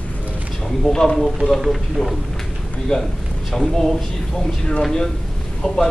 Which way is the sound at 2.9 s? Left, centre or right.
Centre.